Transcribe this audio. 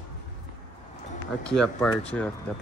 Aqui a parte, ó, que dá